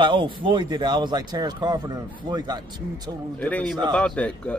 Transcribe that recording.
Like, oh, Floyd did it. I was like, Terence Crawford and Floyd got two total different It ain't even about that.